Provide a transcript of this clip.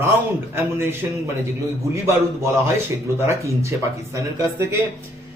Round ammunition, মানে যেগুলো গুলি বারুদ বলা হয়, সেগুলো তারা কিনছে পাকিস্তানের কাছ থেকে।